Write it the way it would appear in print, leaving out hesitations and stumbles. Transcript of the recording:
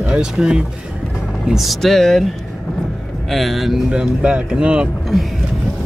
Ice cream instead, and I'm backing up.